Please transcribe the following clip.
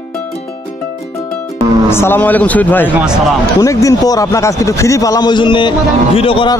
সালামু আলাইকুম সুইট ভাই। অনেকদিন পর আপনার কাছে একটু ফ্রি পালাম, ওই জন্য ভিডিও করার।